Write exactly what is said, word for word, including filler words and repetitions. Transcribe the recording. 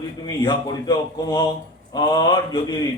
তুমি ইহা করিতে অক্ষম হও, আর যদি।